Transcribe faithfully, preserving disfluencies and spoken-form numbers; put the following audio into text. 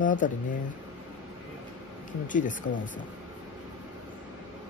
のあたりね、気持ちいいですか、ワンさん。